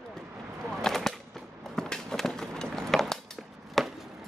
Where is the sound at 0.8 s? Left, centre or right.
Centre.